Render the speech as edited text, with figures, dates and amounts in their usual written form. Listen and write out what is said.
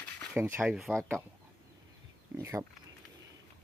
เครื่องใช้ไฟฟ้าเก่า นี่ครับ